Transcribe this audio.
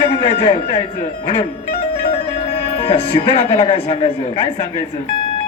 निघून जायचं. जायचं. म्हणून त्या सिद्धनाथाला काय सांगायचं? काय सांगायचं?